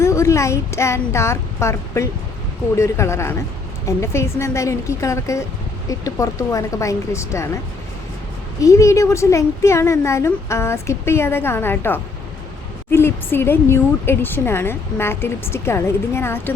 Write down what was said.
ഒരു light and dark purple കൂടിയൊരു കളറാണ്. എന്റെ ഫേസിന് എന്തായാലും എനിക്ക് ഈ കളറൊക്കെ ഇട്ട് പുറത്ത് പോകാനൊക്കെ ഭയങ്കര ഇഷ്ടമാണ്. ഈ വീഡിയോ കുറച്ച് ലെങ്തിയാണ്, എന്നാലും സ്കിപ്പ് ചെയ്യാതെ കാണാം കേട്ടോ. ഇത് ലിപ്സിയുടെ ന്യൂഡ് എഡിഷനാണ്, മാറ്റ് ലിപ്സ്റ്റിക്കാണ്. ഇത് ഞാൻ ആറ്റ്